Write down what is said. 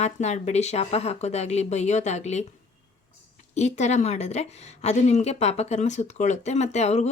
ಮಾತನಾಡಬೇಡಿ. ಶಾಪ ಹಾಕೋದಾಗಲಿ, ಬೈಯೋದಾಗಲಿ, ಈ ಥರ ಮಾಡಿದ್ರೆ ಅದು ನಿಮಗೆ ಪಾಪಕರ್ಮ ಸುತ್ತಕೊಳ್ಳುತ್ತೆ ಮತ್ತು ಅವ್ರಿಗೂ.